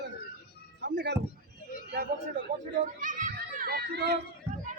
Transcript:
সামনে খেলো, বক্সে ঢোক, বক্সে ঢোক, বক্সে ঢোক।